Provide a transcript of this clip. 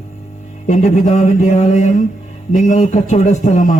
എന്റെ പിതാവിന്റെ ആലയം നിങ്ങൾ കച്ചവട സ്ഥലമാണ്.